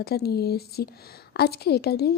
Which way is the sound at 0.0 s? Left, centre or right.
Left.